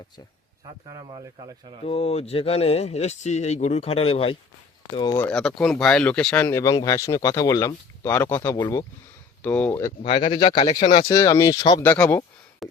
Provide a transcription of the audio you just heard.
আচ্ছা, 7খানা মালের কালেকশন আছে। তো যেখানে এসছি এই গরুর খাটালে ভাই, তো এতক্ষণ ভাইয়ের লোকেশান এবং ভাইয়ের সঙ্গে কথা বললাম, তো আরও কথা বলবো। তো ভাইয়ের কাছে যা কালেকশান আছে আমি সব দেখাবো।